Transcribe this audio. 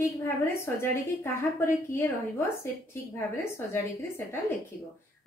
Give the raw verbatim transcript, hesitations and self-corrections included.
ଠିକ ଭାବରେ ସଜାଡ଼ିକି କାହା ପରେ କିଏ ରହିବ, ସେ ଠିକ ଭାବରେ ସଜାଡ଼ିକିରି ସେଟା ଲେଖିବ।